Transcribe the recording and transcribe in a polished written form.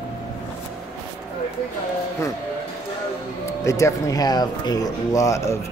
They definitely have a lot of